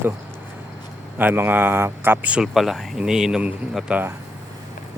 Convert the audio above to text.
Ay, mga capsule pala iniinom at.